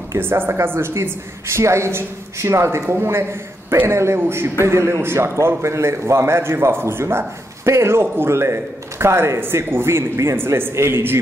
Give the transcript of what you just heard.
Chestia asta ca să știți, și aici și în alte comune, PNL-ul și PDL-ul și actualul PNL va merge, va fuziona pe locurile care se cuvin, bineînțeles, eligibile.